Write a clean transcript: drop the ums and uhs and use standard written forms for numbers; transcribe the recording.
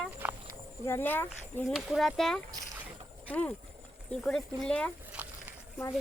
জলে ঝিনুক কুড়াতে, কি করে তুলে। মাছ।